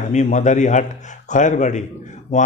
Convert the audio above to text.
हामी मदारीहाट खयरबाडी।